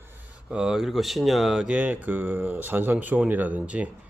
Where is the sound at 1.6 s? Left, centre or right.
Centre.